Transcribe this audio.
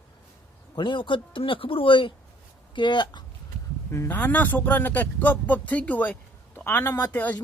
ઘણી વખત તમને ખબર હોય કે નાના છોકરાને કંઈક કફ બફ થઈ ગયું હોય તો આના માથે.